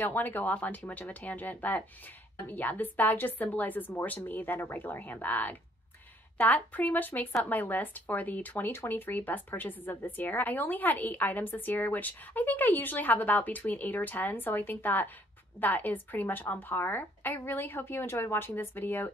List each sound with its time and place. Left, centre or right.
0.0 s speech: left
18.3 s speech: left